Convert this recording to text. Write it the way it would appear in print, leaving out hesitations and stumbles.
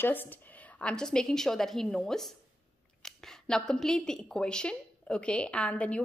I'm just making sure that he knows. Now complete the equation, okay, and then you